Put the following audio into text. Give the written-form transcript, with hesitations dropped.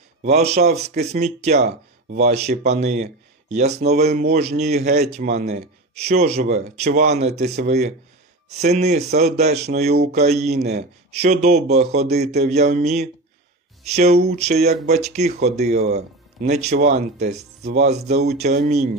Варшавське сміття, ваші пани, ясновельможні гетьмани, що ж ви, чванитесь ви, сини сердешної України, що добре ходити в ярмі? Ще лучше, як батьки ходили, не чваньтесь, з вас деруть ремінь.